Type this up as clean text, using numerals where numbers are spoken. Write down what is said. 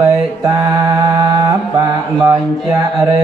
តាបមញ្ចរ